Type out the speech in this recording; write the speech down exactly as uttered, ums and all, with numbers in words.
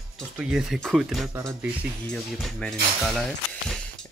दोस्तों ये देखो इतना सारा देसी घी अभी अभी मैंने निकाला है।